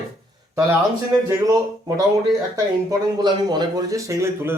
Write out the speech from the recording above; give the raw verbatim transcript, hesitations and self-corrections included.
তাহলে আনসিনের যেগুলো মোটামুটি একটা ইম্পর্টেন্ট বলে আমি মনে করেছি, সেগুলো তুলে।